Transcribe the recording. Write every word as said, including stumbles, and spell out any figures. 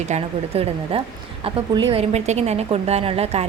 ാണ് കൊടുത്തു വിടുന്നത്. അപ്പോൾ പുള്ളി വരുമ്പോഴത്തേക്കും തന്നെ കൊണ്ടുപോകാനുള്ള കാര്യം.